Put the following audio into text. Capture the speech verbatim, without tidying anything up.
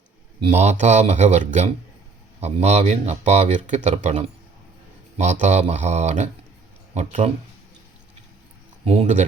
மாதாமக வர்க்கம், அம்மாவின் அப்பாவிற்கு தர்ப்பணம். மாதாமகான மற்றும் மூன்று.